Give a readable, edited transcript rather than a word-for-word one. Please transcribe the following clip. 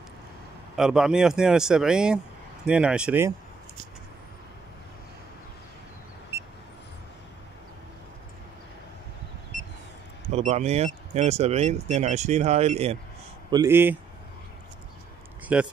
472 22. 472 22، هاي ال N، وال E.